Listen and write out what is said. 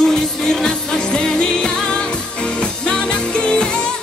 Весь мир наслаждения на мягкие.